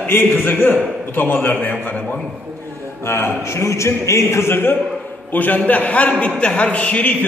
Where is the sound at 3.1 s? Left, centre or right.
Left.